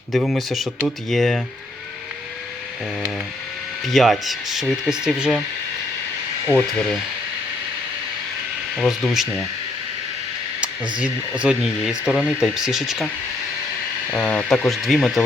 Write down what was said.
Дивимося, що тут є 5 швидкостей вже. Отвори воздушні з однієї сторони, Type-C. Також дві металеві.